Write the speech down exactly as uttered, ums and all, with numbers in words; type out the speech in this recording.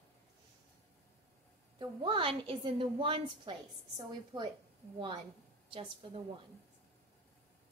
The one is in the ones place, so we put one just for the one.